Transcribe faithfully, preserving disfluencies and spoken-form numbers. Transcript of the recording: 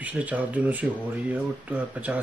पिछले चार दिनों से हो रही है और पचास।